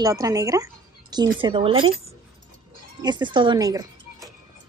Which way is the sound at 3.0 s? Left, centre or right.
Centre.